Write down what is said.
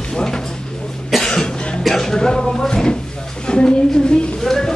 Ada berapa kompornya? Bagian Sufi.